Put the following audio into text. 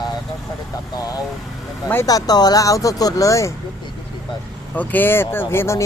ก็ค่อยไปตัดต่อเอา ไม่ตัดต่อแล้วเอาสดๆเลย ยุติยุติไป โอเคเพียงเท่านี้